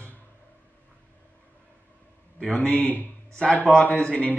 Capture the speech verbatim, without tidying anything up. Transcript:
The only sad part is in India.